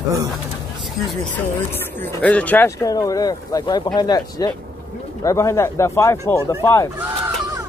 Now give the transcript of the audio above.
Excuse me, sir. Excuse me. There's a trash can over there, like right behind that shit. Right behind that five pole, the five.